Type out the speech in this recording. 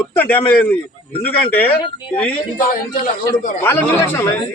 మొత్తం డ్యామేజ్ అయింది. ఎందుకంటే ఇది వాళ్ళ నిర్లక్ష్యం.